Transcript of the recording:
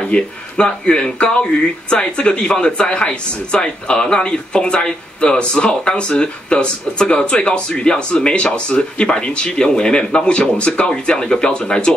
业，那远高于在这个地方的灾害史，在纳莉风灾的时候，当时的这个最高时雨量是每小时107.5 mm，那目前我们是高于这样的一个标准来做。